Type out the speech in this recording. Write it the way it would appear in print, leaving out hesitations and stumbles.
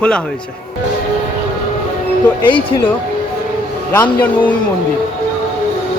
খোলা হয়েছে। তো এই ছিল রাম জন্মভূমি মন্দির।